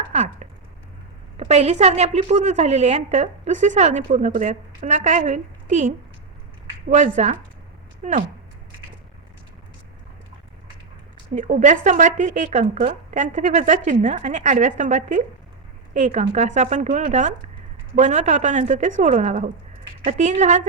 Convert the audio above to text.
8. तर पहिली सारणी आपली पूर्ण झालेली आहे. नंतर दुसरी सारणी पूर्ण करूयात. पुन्हा काय होईल? 3 वजा 9, म्हणजे उभ्या स्तंभातील एक अंक, त्यानंतर वजा चिन्ह आणि आडव्या स्तंभातील एक अंक असं आपण घेऊन उदाहरण बनवत आहोत, नंतर ते सोडवणार आहोत. तर तीन लहान.